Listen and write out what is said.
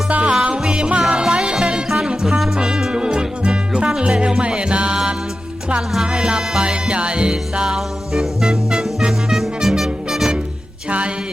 สร้างวิมานไว้เป็นขั้นขั้น โดย ครั้นแล้วไม่นานพลันหายลับไปใจเศร้า ใช่